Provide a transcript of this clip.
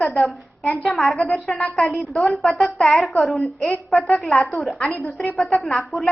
कदम यांच्या मार्गदर्शनाखाली दोन पथक तयार करून एक पथक लातूर आणि दुसरे पथक नागपूरला.